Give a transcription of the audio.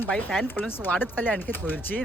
बाई fan followers वाढत चालले अनिकेत भोईरची.